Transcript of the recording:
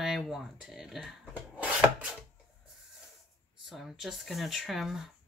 I wanted. So I'm just gonna trim.